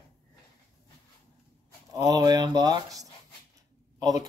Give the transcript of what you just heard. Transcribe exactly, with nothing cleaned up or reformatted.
All the way unboxed. All the